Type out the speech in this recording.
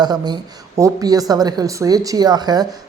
OPS அவர்கள் சுயேட்சையாக.